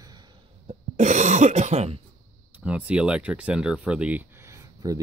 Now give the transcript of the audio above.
That's the electric sender for the